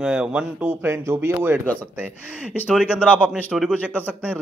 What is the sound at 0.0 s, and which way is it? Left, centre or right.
Speech, centre.